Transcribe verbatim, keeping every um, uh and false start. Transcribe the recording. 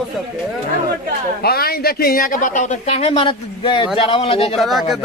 हाँ, आई देखी यहाँ के बताओ तो काहे माने जरावन ला। ओकरा के।